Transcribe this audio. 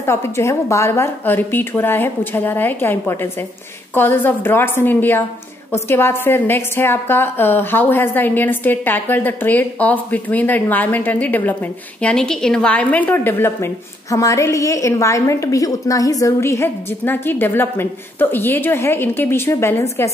Topic जो है वो बार बार रिपीट हो रहा है, पूछा जा रहा है, क्या इंपॉर्टेंस है। Causes of droughts in India. उसके बाद फिर नेक्स्ट है आपका how has the Indian state tackled the trade off between the environment and the development, यानी कि एनवायरमेंट और डेवलपमेंट, हमारे लिए एनवायरमेंट भी उतना ही जरूरी है जितना कि डेवलपमेंट। तो ये जो है इनके बीच में बैलेंस कैसे।